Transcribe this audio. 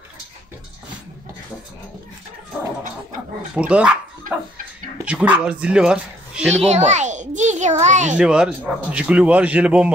Burada ciguli var, zilli var, jelibon var. Zilli var, ciguli var, jelibon var.